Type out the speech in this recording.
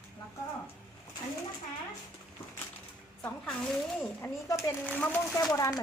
แล้วก็อันนี้นะคะ สองถังนี้ อันนี้ก็เป็นมะม่วงแก้วโบราณเหมือน